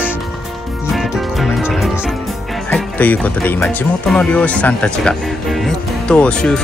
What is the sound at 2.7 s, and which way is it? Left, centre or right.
Speech, centre.